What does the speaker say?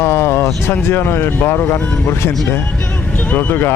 천지연을 뭐하러 가는지 모르겠는데 로드가.